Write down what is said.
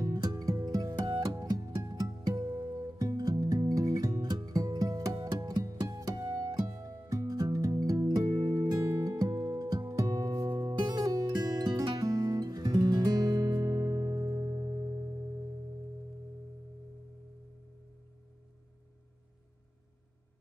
(no speech)